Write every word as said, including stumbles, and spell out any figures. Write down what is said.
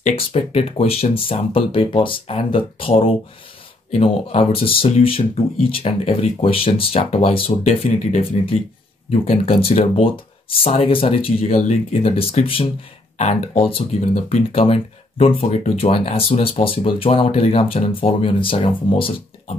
Expected questions, sample papers, and the thorough, you know, I would say solution to each and every questions chapter wise. So definitely, definitely you can consider both. सारे के सारे चीजें का link in the description and also given in the pinned comment. Don't forget to join as soon as possible. Join our Telegram channel, follow me on Instagram for more such.